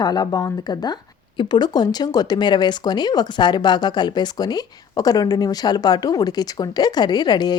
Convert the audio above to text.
చాలా బాగుంది కదా. ఇప్పుడు కొంచెం కొత్తిమీర వేసుకొని ఒకసారి బాగా కలిపేసుకొని ఒక 2 నిమిషాల పాటు ఉడికించుకుంటే కర్రీ రెడీ.